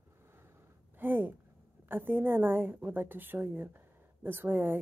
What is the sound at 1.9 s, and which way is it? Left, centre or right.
A woman's voice, right.